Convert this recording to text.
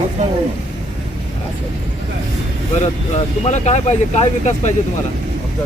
बरं, तुम्हाला काय पाहिजे, काय विकास पाहिजे तुम्हाला?